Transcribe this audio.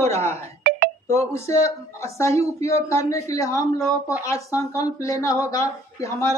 हो रहा है। तो उसे सही उपयोग करने के लिए हम लोगों को आज संकल्प लेना होगा कि हमारा।